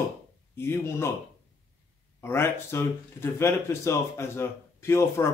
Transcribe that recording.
You will know. All right? So to develop yourself as a pure